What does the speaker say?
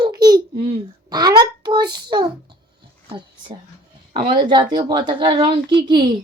কি? ভারতবর্ষ। আচ্ছা, আমাদের জাতীয় পতাকার রং কি কি?